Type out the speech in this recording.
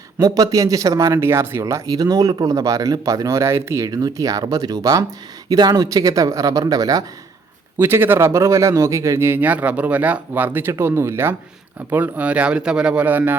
35% DRC ഉള്ള 200 litre കൊള്ളുന്ന ബാരലിന് 11,760 രൂപ. ഇതാണ് ഉച്ചയ്ക്കത്തെ റബ്ബറിന്റെ വില. ഉച്ചയ്ക്കത്തെ റബ്ബർ വില നോക്കിക്കഴിഞ്ഞ് കഴിഞ്ഞാൽ റബ്ബർ വില വർദ്ധിച്ചിട്ടൊന്നുമില്ല. അപ്പോൾ രാവിലത്തെ വില പോലെ തന്നെ.